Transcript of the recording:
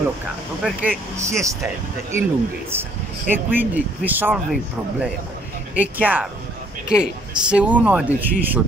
Bloccato perché si estende in lunghezza e quindi risolve il problema. È chiaro che se uno ha deciso